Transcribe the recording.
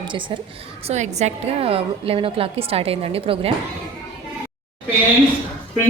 చేశారు. సో ఎగ్జాక్ట్గా 11 ఓ క్లాక్కి స్టార్ట్ అయిందండి ప్రోగ్రామ్. Parents.